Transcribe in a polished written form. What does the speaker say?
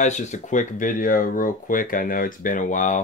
Guys, just a quick video real quick. I know it's been a while.